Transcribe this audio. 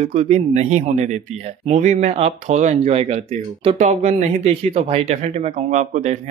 बिल्कुल भी नहीं होने देती है। मूवी में आप थोड़ा एंजॉय करते हो। तो टॉप गन नहीं देखी तो भाई डेफिनेटली मैं कहूंगा आपको देखने।